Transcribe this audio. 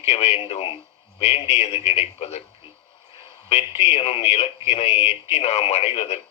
வேண்டும் வேண்டியது கிடைப்பதற்கு, வெற்றி எனும் இலக்கினை எட்டி நாம் அடைவதற்கு.